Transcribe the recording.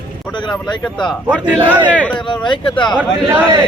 ఫోటోగ్రాఫర్ల ఐక్యత, ఫోటోగ్రాఫర్ల ఐక్యత.